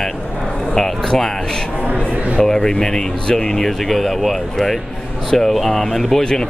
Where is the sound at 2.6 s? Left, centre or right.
Centre.